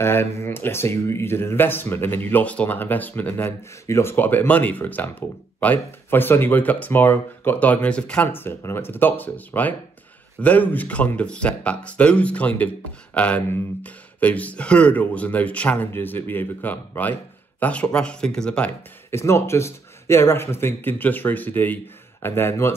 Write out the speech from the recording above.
Let's say you did an investment and then you lost on that investment and then you lost quite a bit of money, for example, right? If I suddenly woke up tomorrow, got diagnosed with cancer when I went to the doctors, right? Those kind of setbacks, those kind of those hurdles and those challenges that we overcome, right? That's what rational thinking is about. It's not just, yeah, rational thinking just for OCD, and then once